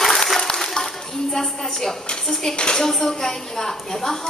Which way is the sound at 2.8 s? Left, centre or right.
Centre.